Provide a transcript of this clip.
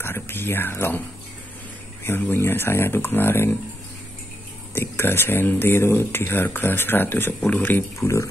Karbi Along. Yang punya saya tuh kemarin 3 cm itu di harga 110.000 lur.